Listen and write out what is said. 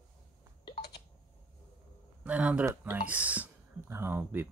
900, nice. I'll be